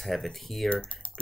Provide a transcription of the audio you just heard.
Have it here.